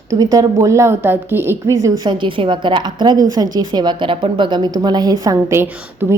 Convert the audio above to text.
तुम्ही तर बोलला होतात की 21 दिवसांची सेवा करा, 11 दिवसांची सेवा करा, पण बघा मी तुम्हाला हे सांगते, तुम्ही.